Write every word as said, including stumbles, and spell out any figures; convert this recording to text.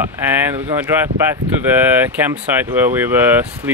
And we're gonna drive back to the campsite where we were sleeping.